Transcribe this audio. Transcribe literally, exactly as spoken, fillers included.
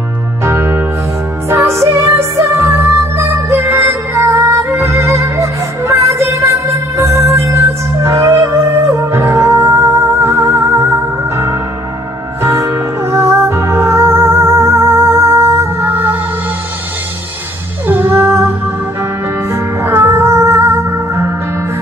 다시 올 수 없는 그날은 마지막 눈물로 지우며. 아, 아, 아.